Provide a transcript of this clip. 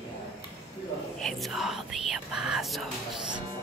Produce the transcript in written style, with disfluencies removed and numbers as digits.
It's all the apostles.